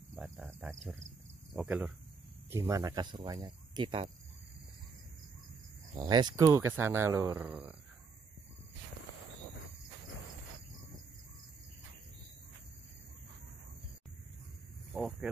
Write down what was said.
Bata Tajur. Oke lur, gimana keseruannya? Kita let's go ke sana lur. Oke.